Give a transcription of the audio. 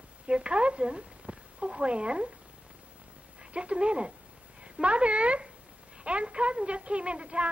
Your cousin? When? Just a minute. Mother! Ann's cousin just came into town.